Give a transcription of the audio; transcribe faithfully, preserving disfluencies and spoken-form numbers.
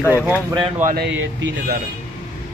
Home brand वाले ये तीन हज़ार।